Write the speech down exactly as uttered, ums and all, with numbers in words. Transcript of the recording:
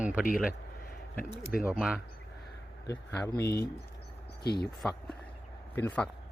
พอดีเลย ดึงออกมา หาว่ามี กี่ฝัก เป็นฝัก